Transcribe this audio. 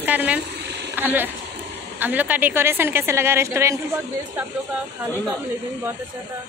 नमस्कार मैम, हम लोग का डेकोरेशन कैसे लगा रेस्टोरेंट? बहुत बेस्ट, आप लोग का खाने का मैनेजमेंट बहुत अच्छा था।